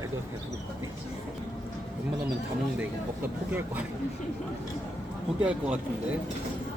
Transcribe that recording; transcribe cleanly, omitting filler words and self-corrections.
웬만하면 다 먹는데 이거 먹다 포기할 것 같아. 포기할 것 같은데.